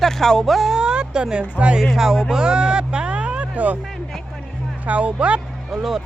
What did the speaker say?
แต่เข่าเบิดตัวเนี่ยใส่เข่าเบิดป๊าดโถ เข่าเบิดเอาโลด